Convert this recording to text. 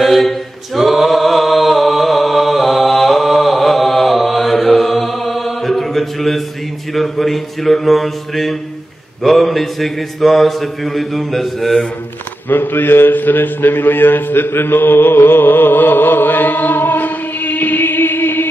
Fecioară. Pentru rugăciunile Sfinților Părinților noștri, Doamne Iisuse Hristoase, Fiul lui Dumnezeu, mântuiește-ne și ne miluiește pre noi.